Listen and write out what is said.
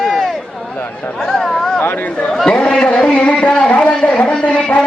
நேரங்கள் அருகி விட்டன, காலங்கள் கடந்து விட்டன.